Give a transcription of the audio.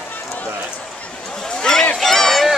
Да.